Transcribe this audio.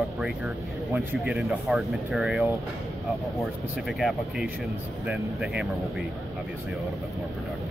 Breaker. Once you get into hard material or specific applications, then the hammer will be obviously a little bit more productive.